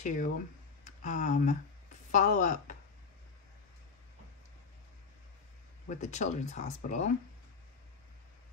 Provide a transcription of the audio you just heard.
To follow up with the Children's Hospital.